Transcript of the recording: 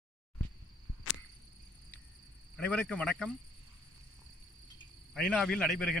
அனைவருக்கும் வணக்கம். ஐநாவில் நடைபெறுகின்ற